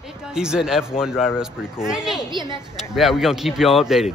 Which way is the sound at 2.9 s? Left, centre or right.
Centre.